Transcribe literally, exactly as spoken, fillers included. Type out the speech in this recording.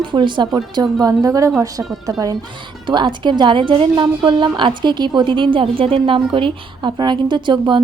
Full support, চোখ বন্ধ করে ভরসা করতে পারেন। তো আজকে যাদের যাদের নাম করলাম, আজকে কি প্রতিদিন যাদের যাদের নাম করি, আপনারা কিন্তু চোখ বন্ধ।